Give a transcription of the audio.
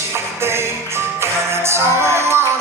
Babe, and I don't.